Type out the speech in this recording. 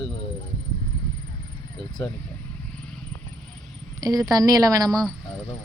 பெருசாக நிற்கும். இதுக்கு தண்ணி எல்லாம் வேணாமா? அதெல்லாம்.